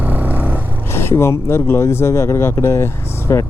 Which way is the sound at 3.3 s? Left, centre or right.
Left.